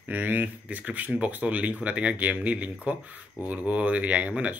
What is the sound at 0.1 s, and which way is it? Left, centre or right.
Speech, right.